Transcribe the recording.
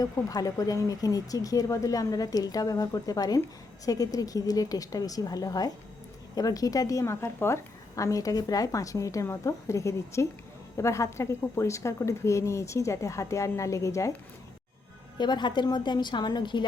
খুব ভালো করে আমি মেখে নিচ্ছি। ঘিয়ের বদলে আপনারা তেলটাও ব্যবহার করতে পারেন, সেক্ষেত্রে ঘি দিলে টেস্টটা বেশি ভালো হয়। এবার ঘিটা দিয়ে মাখার পর আমি এটাকে প্রায় 5 মিনিটের মতো রেখে দিচ্ছি। এবার হাতটাকে খুব পরিষ্কার করে ধুয়ে নিয়েছি যাতে হাতে আর না লেগে যায়। এবার হাতের মধ্যে আমি সামান্য ঘি।